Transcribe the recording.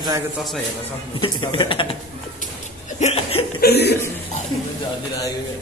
चस्मा हेर्न सक्नुहुन्छ।